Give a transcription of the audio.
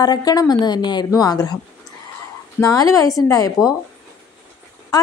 പറക്കണമെന്ന് തന്നെയായിരുന്നു ആഗ്രഹം. 4 വയസ്സുണ്ടായപ്പോൾ.